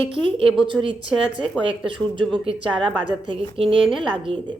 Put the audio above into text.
দেখি এবছর ইচ্ছে আছে কয়েকটা সূর্যমুখীর চারা বাজার থেকে কিনে এনে লাগিয়ে দেব।